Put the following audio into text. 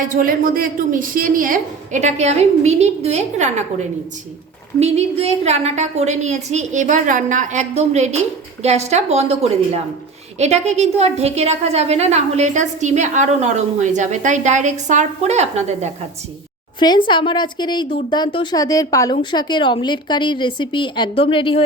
ঝোলের মধ্যে একটু মিশিয়ে নিয়ে এটাকে আমি মিনিট দুয়েক রান্না করে নিচ্ছি। মিনিট দুয়েক রান্নাটা করে নিয়েছি। এবার রান্না একদম রেডি। গ্যাসটা বন্ধ করে দিলাম। এটাকে কিন্তু আর ঢেকে রাখা যাবে না, না হলে এটা স্টিমে আরও নরম হয়ে যাবে। তাই ডাইরেক্ট সার্ভ করে আপনাদের দেখাচ্ছি। ফ্রেন্ডস, আমার আজকের এই দুর্দান্ত স্বাদের পালং শাকের অমলেট কারির রেসিপি একদম রেডি হয়ে।